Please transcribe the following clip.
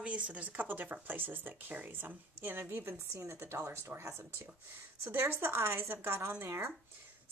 So there's a couple different places that carries them. And I've even seen that the dollar store has them too. So there's the eyes I've got on there.